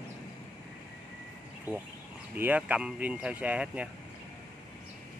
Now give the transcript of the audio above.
Phuộc đĩa cầm zin theo xe hết nha.